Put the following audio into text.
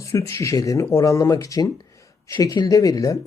Süt şişelerini oranlamak için şekilde verilen